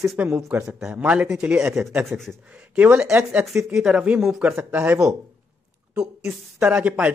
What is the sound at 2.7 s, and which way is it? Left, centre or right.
Speech, right.